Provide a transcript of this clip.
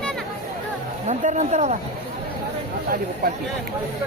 नंतर नंतर आता. आली पालखी.